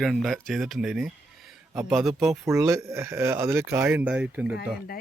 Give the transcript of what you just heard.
ചെയ്തിട്ടുണ്ട് ഇനി. അപ്പോൾ അതിപ്പോൾ ഫുള്ള് അതിൽ കായ ഉണ്ടായിട്ടുണ്ട് കേട്ടോ.